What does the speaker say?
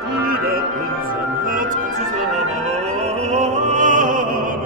Über unserem Haupt zusammen.